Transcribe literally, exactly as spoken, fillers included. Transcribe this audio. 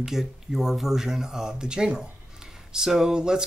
Get your version of the chain rule. So let's